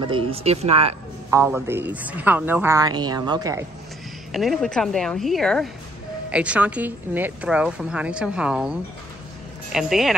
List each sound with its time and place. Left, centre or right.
0.0 s speech: centre
1.4 s a woman's voice: centre
4.3 s a woman's voice: centre